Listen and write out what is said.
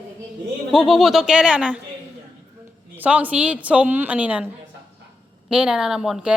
ຜູ້ໂตแกะแล้วนะ ซองสีส้มอันนี้นั่น นี่นะ บ่อนแกะ